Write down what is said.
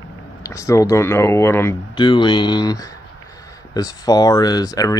Still don't know what I'm doing as far as everything.